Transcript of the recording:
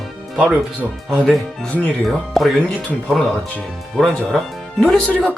바로 옆에서 아, 네, 무슨 일이에요? 바로 연기톤 바로 나갔지. 뭐라는지 알아? 노래소리가.